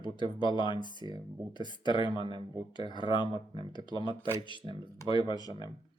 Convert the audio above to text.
Бути в балансі, бути стриманим, бути грамотним, дипломатичним, виваженим.